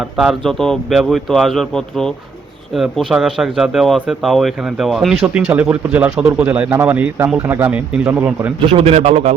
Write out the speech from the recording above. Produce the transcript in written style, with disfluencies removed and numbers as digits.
তার যত ব্যবহৃত আসবাবপত্র, পোশাক আশাক যা দেওয়া আছে তাও এখানে দেওয়া। 1903 সালে ফরিদপুর জেলার সদর উপজেলায় নানাবানি তাম্বুলখানা গ্রামে তিনি জন্মগ্রহণ করেন। জসীমউদ্দীনের বাল্যকাল।